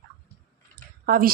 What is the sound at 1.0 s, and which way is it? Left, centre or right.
Speech, right.